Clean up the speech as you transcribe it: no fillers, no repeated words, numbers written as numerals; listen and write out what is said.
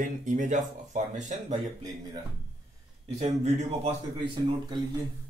Image of formation by a plane mirror. इसे video को pause करके इसे नोट कर लीजिए।